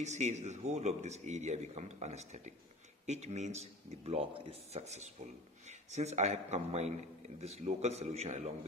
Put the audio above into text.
He says the whole of this area becomes anesthetic. It means the block is successful. Since I have combined this local solution along with